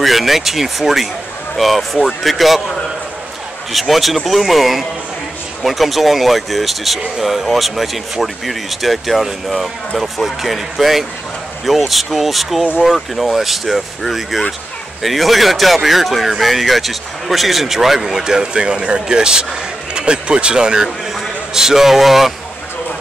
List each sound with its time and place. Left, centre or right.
0.0 s speech: centre
3.7 s speech: centre
21.1 s a man's voice: centre